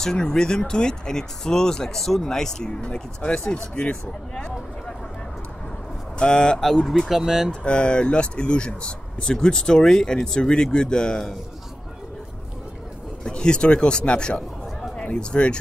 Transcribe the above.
Certain rhythm to it, and it flows like so nicely. Like it's honestly, it's beautiful. I would recommend Lost Illusions. It's a good story and it's a really good like historical snapshot. Like it's very interesting.